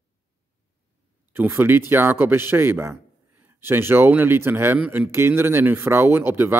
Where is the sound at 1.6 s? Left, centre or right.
Right.